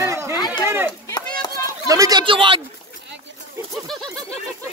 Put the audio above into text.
Get it! Let me get you one!